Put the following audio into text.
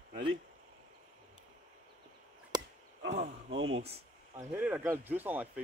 Ready? Oh, almost. I hit it, I got juice on my face.